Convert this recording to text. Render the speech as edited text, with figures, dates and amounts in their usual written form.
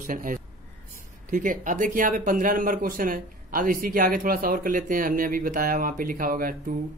ठीक है। अब देखिए यहाँ पे 15 नंबर क्वेश्चन है। अब इसी के आगे थोड़ा सा और कर लेते हैं। हमने अभी बताया वहां पे लिखा होगा 2।